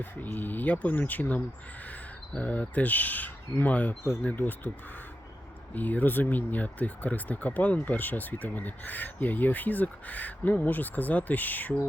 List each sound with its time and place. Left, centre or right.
0.3 s speech: left
5.7 s speech: left